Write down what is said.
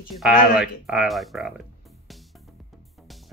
I like Rowlet.